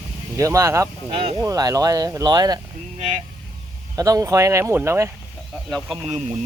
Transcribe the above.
เยอะมากครับโอ้โหหลายร้อยเลยเป็นร้อยแล้ว แงะ เราต้องคอยยังไงหมุนเอาไง เราก็มือหมุน